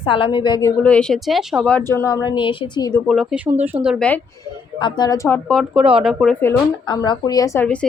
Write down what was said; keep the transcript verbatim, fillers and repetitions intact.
সালামি ব্যাগ এগুলো এসেছে। সবার জন্য আমরা নিয়ে এসেছি ঈদ উপলক্ষে সুন্দর সুন্দর ব্যাগ। আপনারা ঝটপট করে অর্ডার করে ফেলুন। আমরা কুরিয়ার সার্ভিসে।